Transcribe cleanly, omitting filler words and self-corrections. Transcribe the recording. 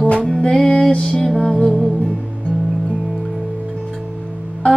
込んでしまう。